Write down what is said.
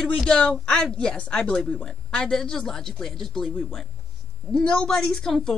We go? Yes, I believe we win. I just logically, I just believe we win. Nobody's come forward.